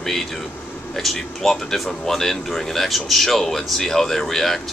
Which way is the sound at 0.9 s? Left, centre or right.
Centre.